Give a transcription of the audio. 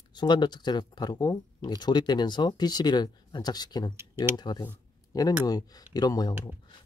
순간접착제를 바르고 조립되면서 PCB를 안착시키는 이 형태가 돼요. 얘는 이런 모양으로.